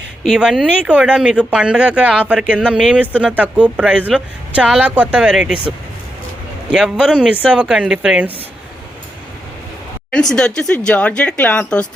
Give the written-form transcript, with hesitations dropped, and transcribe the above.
ఇవన్నీ కూడా మీకు పండగ ఆఫర్ కింద మేము ఇస్తున్న తక్కువ ప్రైస్లో చాలా కొత్త వెరైటీస్. ఎవ్వరు మిస్ అవ్వకండి ఫ్రెండ్స్. ఫ్రెండ్స్, ఇది వచ్చేసి జార్జెట్ క్లాత్ వస్తుంది.